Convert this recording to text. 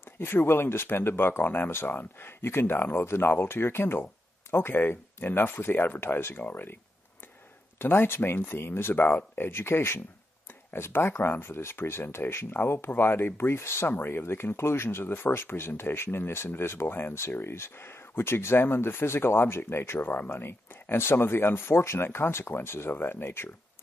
If you're willing to spend a buck on Amazon, you can download the novel to your Kindle. Okay, enough with the advertising already. Tonight's main theme is about education. As background for this presentation, I will provide a brief summary of the conclusions of the first presentation in this Invisible Hand series, which examined the physical object nature of our money and some of the unfortunate consequences of that nature.